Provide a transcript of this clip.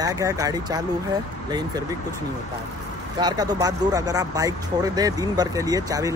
है, गाड़ी चालू है, लेकिन फिर भी कुछ नहीं होता है। कार का तो बात दूर, अगर आप बाइक छोड़ दे दिन भर के लिए चाबी।